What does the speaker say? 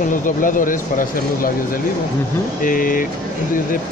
Son los dobladores para hacer los labios del vivo.